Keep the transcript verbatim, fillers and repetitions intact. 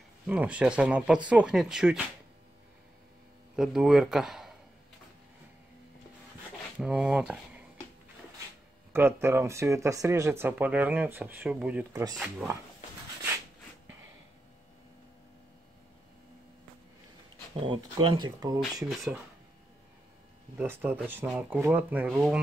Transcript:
Ну, сейчас она подсохнет чуть, эта дверка. Вот. Каттером все это срежется, полирнется, все будет красиво. Вот кантик получился достаточно аккуратный, ровный.